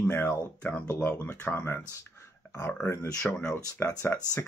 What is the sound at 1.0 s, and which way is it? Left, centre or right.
Speech, centre.